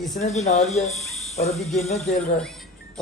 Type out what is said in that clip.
इसने भी नहा लिया और अभी गेमें खेल रहा है।